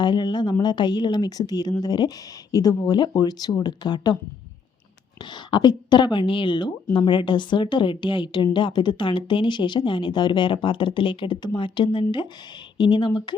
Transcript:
അതിലുള്ള നമ്മളെ കയ്യിലുള്ള മിക്സ് തീരുന്നത് വരെ ഇതുപോലെ ഒഴിച്ചു കൊടുക്കുക കേട്ടോ. അപ്പോൾ ഇത്ര പണിയേ ഉള്ളൂ, നമ്മുടെ ഡെസേർട്ട് റെഡി ആയിട്ടുണ്ട്. അപ്പോൾ ഇത് തണുത്തതിന് ശേഷം ഞാനിത് ഒരു വേറെ പാത്രത്തിലേക്ക് എടുത്ത് മാറ്റുന്നുണ്ട്. ഇനി നമുക്ക്